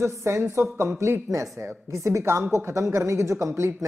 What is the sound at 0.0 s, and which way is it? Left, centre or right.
Speech, right.